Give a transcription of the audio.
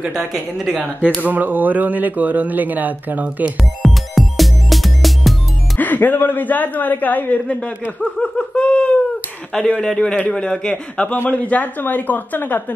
കേട്ടോ. ഓക്കെ, എന്നിട്ട് കാണാം. അപ്പൊ നമ്മൾ ഓരോന്നിലേക്ക് ഓരോന്നിലേക്ക് ഇങ്ങനെ ആക്കണം. ഓക്കെ, നമ്മൾ വിചാരിച്ച മാതിരിയൊക്കെ ആയി വരുന്നുണ്ട്. ഓക്കെ, അടിപൊളി അടിപൊളി അടിപൊളി. ഓക്കെ, അപ്പൊ നമ്മൾ വിചാരിച്ച മാതിരി കുറച്ചെണ്ണം കത്തുന്നുണ്ട്.